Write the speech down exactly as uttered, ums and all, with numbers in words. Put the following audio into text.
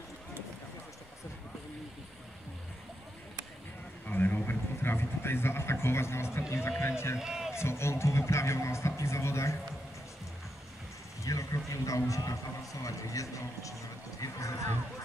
Ale Robert potrafi tutaj zaatakować na ostatnim zakręcie, co on tu wyprawiał na ostatnich zawodach. Wielokrotnie udało mu się tam awansować o jedną, czy nawet o dwie pozycje.